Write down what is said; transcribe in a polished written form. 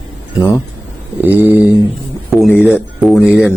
နော်အေးအိုနေတဲ့